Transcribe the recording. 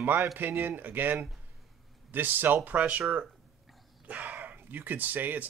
In my opinion, again, this sell pressure, you could say it's